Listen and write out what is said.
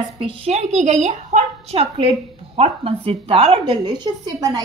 Recipe share की गई है हॉट चॉकलेट, बहुत मज़ेदार और डिलीशियस से बनाई।